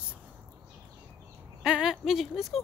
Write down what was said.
Benji, let's go.